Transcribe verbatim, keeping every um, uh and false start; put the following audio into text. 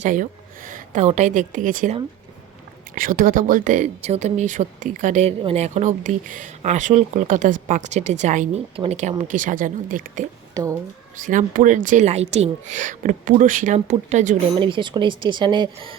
যাই হোক, তা ওটাই দেখতে গেছিলাম। সত্যি কথা বলতে যেহেতু আমি সত্যিকারের মানে এখনও অবধি আসল কলকাতা পার্ক স্ট্রিটে যাইনি, মানে কেমন কী সাজানো দেখতে, তো শ্রীরামপুরের যে লাইটিং, মানে পুরো শ্রীরামপুরটা জুড়ে, মানে বিশেষ করে স্টেশনে।